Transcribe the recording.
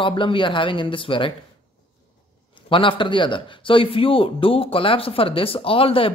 Problem we are having in this way, right? One after the other. So if you do collapse for this, all the